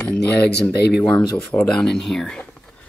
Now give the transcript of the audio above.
And the eggs and baby worms will fall down in here.